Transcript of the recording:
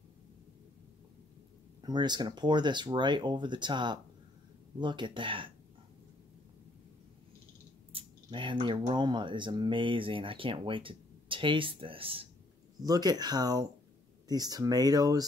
And we're just going to pour this right over the top. Look at that. Man, the aroma is amazing. I can't wait to taste this. Look at how these tomatoes